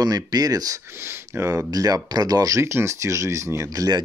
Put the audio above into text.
Перец для продолжительности жизни, для